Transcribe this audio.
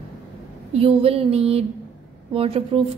You will need waterproof